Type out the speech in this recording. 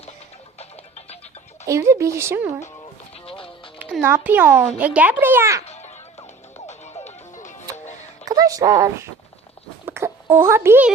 Evde bir kişi mi var? Ne yapıyorsun? Ya gel buraya. Arkadaşlar. Bakın. Oha, bir.